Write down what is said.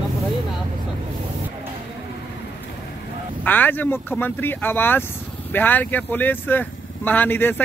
आज मुख्यमंत्री आवास बिहार के पुलिस महानिदेशक।